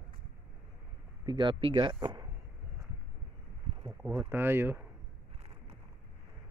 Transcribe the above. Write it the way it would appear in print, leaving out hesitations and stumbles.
Piga-piga. Kukuha tayo.